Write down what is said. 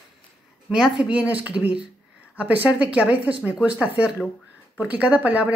Me hace bien escribir, a pesar de que a veces me cuesta hacerlo, porque cada palabra